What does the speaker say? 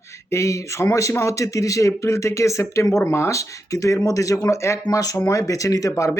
এই সময়সীমা হচ্ছে 30শে এপ্রিল থেকে সেপ্টেম্বর মাস, কিন্তু এর মধ্যে যে কোনো এক মাস সময় বেছে নিতে পারবে।